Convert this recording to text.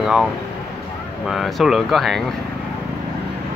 Ngon mà số lượng có hạn.